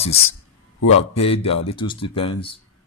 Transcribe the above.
Who have paid their little stipends.